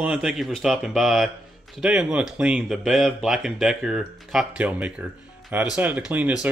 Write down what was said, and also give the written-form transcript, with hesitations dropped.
Thank you for stopping by. Today I'm going to clean the BevBlack & Decker cocktail maker. I decided to clean this